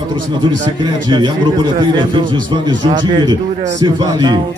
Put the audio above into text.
Patrocinadores Sicredi, Agroboleteira, Verdes Vales, John Deere, Cevale.